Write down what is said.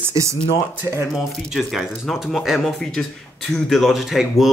It's not to add more features, guys. It's not to add more features to the Logitech.